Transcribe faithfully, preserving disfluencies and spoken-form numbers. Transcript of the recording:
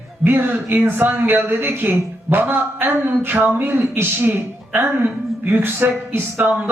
Bir insan geldi, dedi ki bana en kamil işi, en yüksek İslam'da.